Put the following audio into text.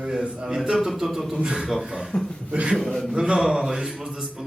Jest, ale... I tup, tup, tup, tup, tup przed kompa. No, już można.